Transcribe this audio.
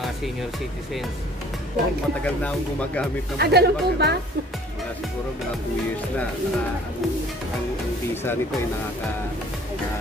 Senior citizens. Oh, matagal na akong gumagamit ng Ah, ganun po ba? Mga siguro mga 2 years na. Ang bisa nito ay nakaka